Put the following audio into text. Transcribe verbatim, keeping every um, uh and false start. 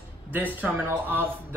This terminal of the